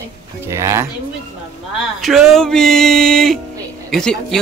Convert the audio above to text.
Okay, ah. Same with Mama. Trophy! You see, you